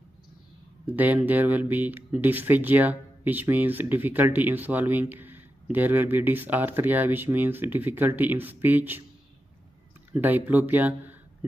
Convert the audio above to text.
Then there will be dysphagia, which means difficulty in swallowing. There will be dysarthria, which means difficulty in speech. Diplopia.